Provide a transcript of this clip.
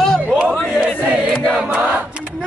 OPS எங்கம்மா?